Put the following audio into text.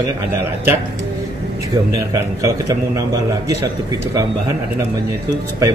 Ada lacak juga mendengarkan. Kalau kita mau nambah lagi satu fitur tambahan, ada namanya itu supaya.